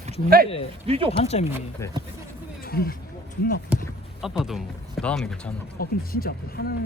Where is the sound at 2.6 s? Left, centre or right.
Left.